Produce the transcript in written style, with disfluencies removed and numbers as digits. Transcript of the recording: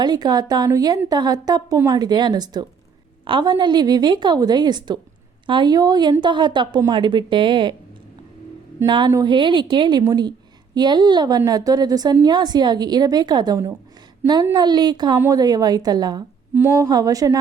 ಬಳಿಕ ತಾನು ಎಂತಹ ತಪ್ಪು ಮಾಡಿದೆ ಅನ್ನಿಸ್ತು. ಅವನಲ್ಲಿ ವಿವೇಕ ಉದಯಿಸ್ತು. ಅಯ್ಯೋ, ಎಂತಹ ತಪ್ಪು ಮಾಡಿಬಿಟ್ಟೆ ನಾನು! ಹೇಳಿ ಕೇಳಿ ಮುನಿ, ಎಲ್ಲವನ್ನ ತೊರೆದು ಸನ್ಯಾಸಿಯಾಗಿ ಇರಬೇಕಾದವನು. ನನ್ನಲ್ಲಿ ಕಾಮೋದಯವಾಯಿತಲ್ಲ, ಮೋಹವಶನ.